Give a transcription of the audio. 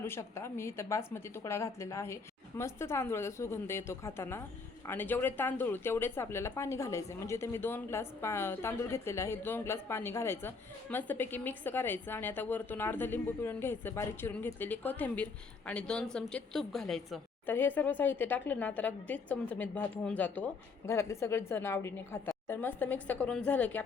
शकता. मी इथं बासमती तुकडा घातलेला आहे. मस्त तांदूळाचा सुगंध येतो खाताना. आणि जेवढे तांदूळ तेवढेच आपल्याला पाणी घालायचं. म्हणजे इथे मी 2 ग्लास तांदूळ घेतलेले आहे, 2 ग्लास पाणी घालायचं, मस्तपैकी मिक्स करायचं. आणि आता वरतून अर्ध लिंबू पिळून घ्यायचं, बारीक चिरून घेतलेली कोथिंबीर आणि 2 चमचे तूप घालायचं. तर हे सर्व साहित्य टाकलं ना तर अगदीच चमचमीत भात होऊन जातो. घरातले सगळेच जण आवडीने खातात. तर मस्त मिक्स करून झालं की.